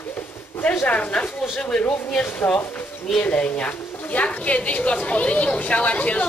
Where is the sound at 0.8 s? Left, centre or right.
Left.